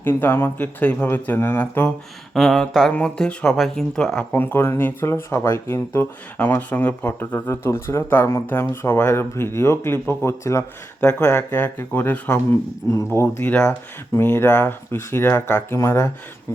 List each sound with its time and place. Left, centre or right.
0.0 s speech: left
0.8 s speech: centre
2.3 s a sound: centre
2.9 s speech: centre
4.3 s speech: left
7.3 s speech: left